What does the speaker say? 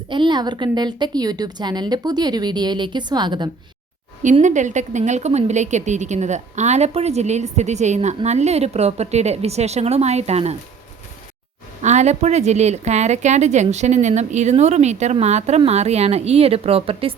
എല്ലാവർക്കും Deltech YouTube ചാനലിന്റെ പുതിയൊരു വീഡിയോയിലേക്ക് സ്വാഗതം. ഇന്ന് ഡെൽടെക് നിങ്ങൾക്ക് മുൻപിലേക്ക് എത്തിയിരിക്കുന്നത് ആലപ്പുഴ ജില്ലയിൽ സ്ഥിതി ചെയ്യുന്ന നല്ലൊരു പ്രോപ്പർട്ടിയുടെ വിശേഷങ്ങളുമായിട്ടാണ്. ആലപ്പുഴ ജില്ലയിൽ കാരക്കാട് ജംഗ്ഷനിൽ നിന്നും 200 മീറ്റർ മാത്രം മാറിയാണ് ഈ ഒരു പ്രോപ്പർട്ടി.